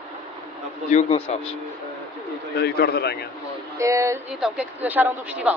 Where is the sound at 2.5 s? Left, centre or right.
Left.